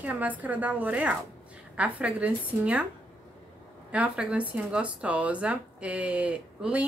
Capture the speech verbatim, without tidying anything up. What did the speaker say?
Que é a máscara da L'Oreal. A fragrancinha é uma fragrancinha gostosa, é,